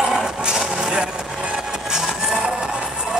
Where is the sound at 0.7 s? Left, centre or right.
Right.